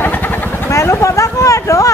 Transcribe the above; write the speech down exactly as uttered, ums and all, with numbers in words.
Melu apa kowe, Do?